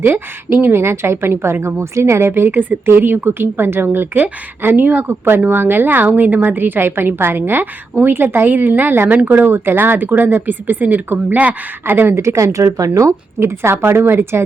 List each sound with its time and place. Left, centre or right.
0.0 s speech: right
13.6 s speech: right